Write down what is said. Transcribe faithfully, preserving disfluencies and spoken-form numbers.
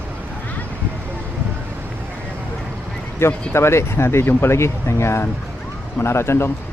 Jom kita balik, nanti jumpa lagi dengan Menara Condong.